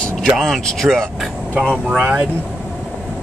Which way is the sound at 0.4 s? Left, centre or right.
Centre.